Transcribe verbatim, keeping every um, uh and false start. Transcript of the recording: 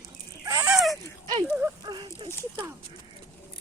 Ey,